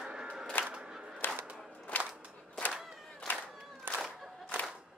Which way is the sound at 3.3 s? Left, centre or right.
Left.